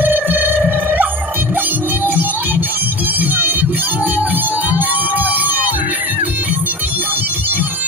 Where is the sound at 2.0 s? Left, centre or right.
Right.